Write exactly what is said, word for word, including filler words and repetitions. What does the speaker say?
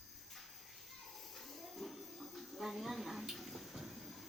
Ganyan ah.